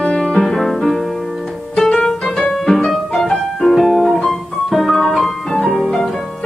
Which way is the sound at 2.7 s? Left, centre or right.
Centre.